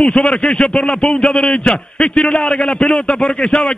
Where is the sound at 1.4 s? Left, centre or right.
Left.